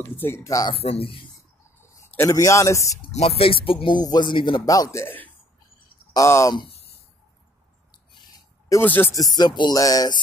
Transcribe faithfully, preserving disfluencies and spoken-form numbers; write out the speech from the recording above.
Take the power from me. And to be honest, my Facebook move wasn't even about that. Um, it was just as simple as